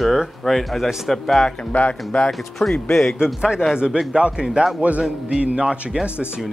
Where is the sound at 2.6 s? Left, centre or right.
Centre.